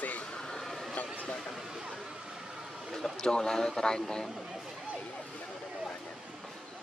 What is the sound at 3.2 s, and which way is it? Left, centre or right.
Speech, left.